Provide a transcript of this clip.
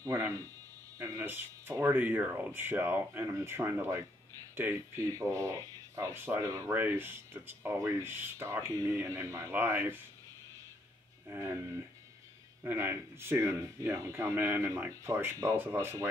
When I'm in this 40-year-old shell and I'm trying to like date people outside of the race that's always stalking me and in my life, and then I see them, you know, come in and like push both of us away.